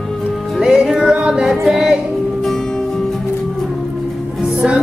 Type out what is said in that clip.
Later on that day,